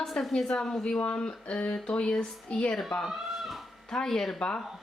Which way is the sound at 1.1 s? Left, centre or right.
Left.